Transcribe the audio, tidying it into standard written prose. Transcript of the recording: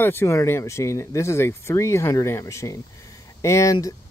A 200 amp machine. This is a 300 amp machine. And